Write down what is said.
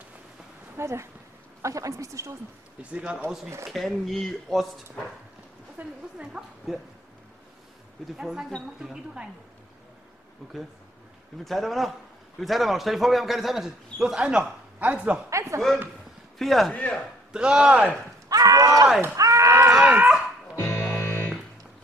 Weiter. Oh, ich habe Angst, mich zu stoßen. Ich sehe gerade aus wie Kenny Ost. Wo ist denn dein Kopf? Hier. Bitte vorsichtig. Ganz langsam, mach du, geh du rein. Okay. Wie viel Zeit haben wir noch? Wie viel Zeit haben wir noch? Stell dir vor, wir haben keine Zeit mehr. Los, ein noch. Eins noch. Eins noch. 5, 4, 3, 2, 1.